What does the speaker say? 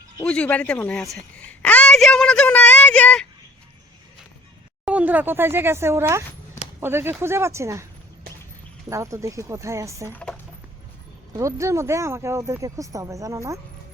ওই যে বাড়িতে মনে হয় আছে। এই যে মনে যমুনা, এই যে বন্ধুরা কোথায় যে গেছে ওরা, ওদেরকে খুঁজে পাচ্ছি না। দাঁড়াও তো দেখি কোথায় আছে। রোদ্রের মধ্যে আমাকে ওদেরকে খুঁজতে হবে, জানো না।